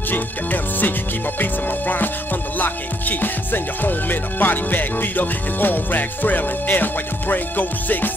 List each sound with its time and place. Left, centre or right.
0.1 s music: left